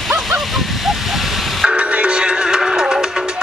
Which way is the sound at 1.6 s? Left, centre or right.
Right.